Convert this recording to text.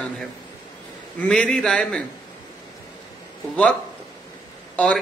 है। मेरी राय में वक्त और।